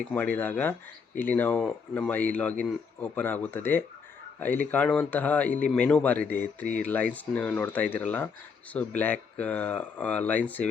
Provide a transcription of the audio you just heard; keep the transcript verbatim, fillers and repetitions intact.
Click ಮಾಡಿದಾಗ ಇಲ್ಲಿ ನಾವು ನಮ್ಮ ಈ ಲಾಗಿನ್ ಓಪನ್ ಆಗುತ್ತದೆ. ಇಲ್ಲಿ ಕಾಣುವಂತಹ ಇಲ್ಲಿ ಮೆನು ಬಾರ್ ಇದೆ, ತ್ರೀ ಲೈನ್ಸ್ ನೋಡ್ತಾ ಇದ್ದೀರಲ್ಲ, so black lines ಇವೆ.